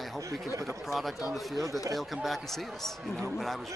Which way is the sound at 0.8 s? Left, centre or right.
Centre.